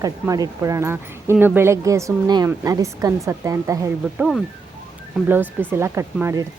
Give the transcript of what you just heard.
Cut ಮಾಡಿಟ್ಬಿಡೋಣ, ಇನ್ನು ಬೆಳಗ್ಗೆ ಸುಮ್ಮನೆ ರಿಸ್ಕ್ ಅನಿಸುತ್ತೆ ಅಂತ ಹೇಳಿಬಿಟ್ಟು ಬ್ಲೌಸ್ ಪೀಸ್ ಎಲ್ಲ ಕಟ್ ಮಾಡಿಡ್ತೀನಿ.